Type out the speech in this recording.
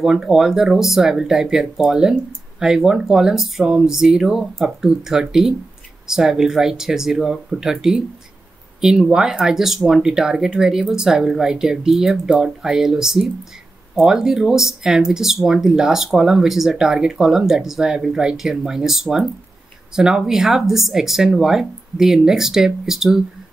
Want all the rows, so I will type here colon. I want columns from 0 up to 30, so I will write here 0 up to 30. In Y, I just want the target variable, so I will write here df.iloc, all the rows, and we just want the last column, which is the target column. That is why I will write here -1. So now we have this x and y. The next step is to